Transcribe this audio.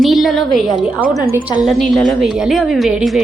నీళ్ళలో వేయాలి. అవునండి, చల్ల నీళ్ళలో వేయాలి. అవి వేడి.